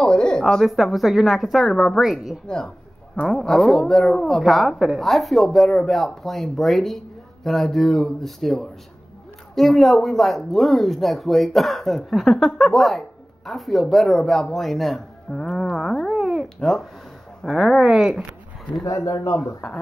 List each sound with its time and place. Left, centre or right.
0.0 s speech: centre
2.4 s speech: centre
3.3 s speech: centre
16.1 s a sound: centre
16.5 s speech: centre
18.9 s speech: left